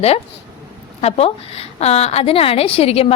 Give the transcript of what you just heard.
അപ്പോൾ അതിനാണ് ശരിക്കും.